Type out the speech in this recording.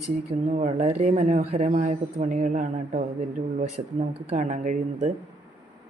വളരെ മനോഹരമായ കൊത്തുപണികളാണ് കേട്ടോ ഇതിന്റെ ഉൾവശത്ത് നമുക്ക് കാണാൻ കഴിയുന്നത്.